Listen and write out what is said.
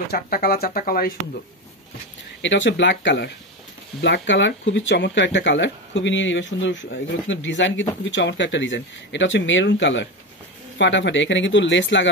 চারটা কালার, চারটা কালারই সুন্দর। এটা হচ্ছে black colour, black colour খুবই চমৎকার একটা কালার, খুবই নিয়ে নেবেন সুন্দর। এগুলো কিন্তু ডিজাইন কিন্তু খুবই চমৎকার একটা ডিজাইন। এটা হচ্ছে মেরুন কালার, ফাটাফাটি। এখানে কিন্তু লেস লাগা।